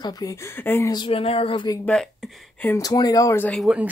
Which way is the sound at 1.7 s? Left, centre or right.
Left.